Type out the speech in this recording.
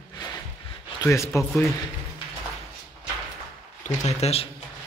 Tu jest pokój. Tutaj też.